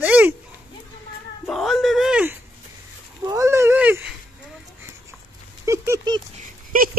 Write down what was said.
They, ball they they, ball they they.